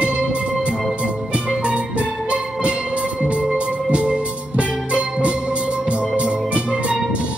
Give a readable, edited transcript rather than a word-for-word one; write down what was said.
(no speech)